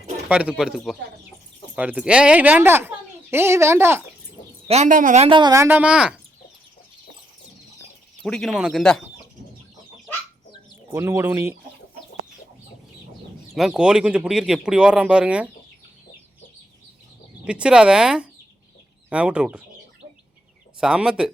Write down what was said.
படுத்துக்கு படுத்துக்கு போ, படுத்துக்கு. ஏய் ஏய் வேண்டாம், ஏய் வேண்டாம், வேண்டாமா வேண்டாமா வேண்டாமா. பிடிக்கணுமா உனக்கு? இந்தா கொன்று போடுவோம் நீ. இவன் கோழி குஞ்சு பிடிக்கிறதுக்கு எப்படி ஓடுறான் பாருங்க. பிச்சிராத. ஆ விட்டுரு விட்டுரு. சமத்து.